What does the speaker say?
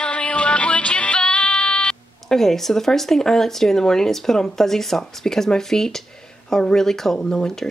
Okay, so the first thing I like to do in the morning is put on fuzzy socks because my feet are really cold in the winter.